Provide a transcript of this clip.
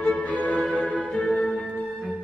(no speech)